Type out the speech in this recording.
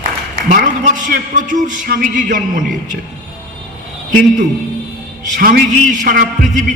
ভারতবর্ষে প্রচুর স্বামীজি জন্ম নিয়েছে, কিন্তু স্বামীজি সারা পৃথিবী।